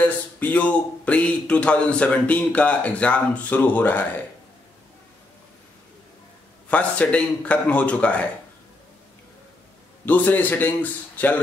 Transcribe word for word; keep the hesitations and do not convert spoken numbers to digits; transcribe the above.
S P O pre दो हज़ार सत्रह का एग्जाम शुरू हो रहा है। फर्स्ट सिटिंग खत्म हो चुका है, दूसरे सिटिंग्स चल।